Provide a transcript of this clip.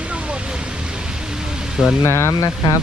สวนน้ำนะครับ